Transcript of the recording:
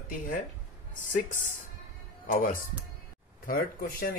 है 6 hours. Third question.